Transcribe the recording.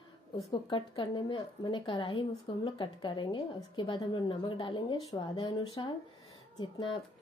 उसको कट करने में, मैंने कढ़ाई में उसको हम लोग कट करेंगे। उसके बाद हम लोग नमक डालेंगे स्वाद अनुसार, जितना।